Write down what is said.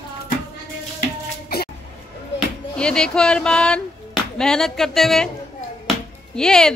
ये देखो अरमान मेहनत करते हुए, ये।